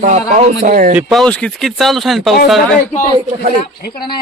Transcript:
पाऊस आहे. हे पाऊस किती किती चालू आहे पाऊस सारखा. इकडे नाही.